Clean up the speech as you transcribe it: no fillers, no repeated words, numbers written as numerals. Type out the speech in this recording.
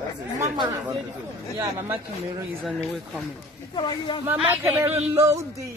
Mama. Yeah, Mama Cameroon is on the way coming. Mama Cameroon loading.